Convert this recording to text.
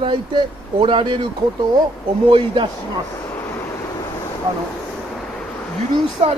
いておられることを思い出します。許さ